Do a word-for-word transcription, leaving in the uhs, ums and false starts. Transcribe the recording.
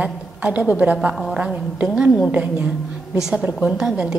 Ada beberapa orang yang dengan mudahnya bisa bergonta-ganti.